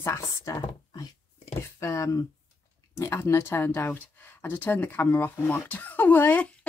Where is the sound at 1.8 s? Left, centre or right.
Left.